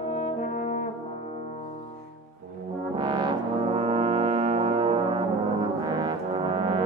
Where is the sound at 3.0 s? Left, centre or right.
Centre.